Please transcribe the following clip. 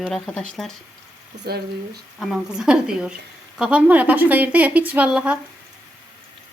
Arkadaşlar. Kızar diyor. Aman kızar diyor. Kafam var ya başka yerde ya hiç vallahi.